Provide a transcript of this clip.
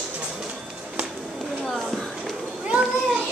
Really?